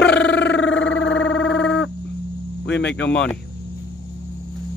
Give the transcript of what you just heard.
We didn't make no money.